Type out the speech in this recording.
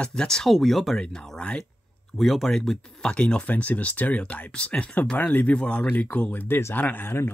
That's how we operate now, right? We operate with fucking offensive stereotypes, and apparently people are really cool with this. I don't know.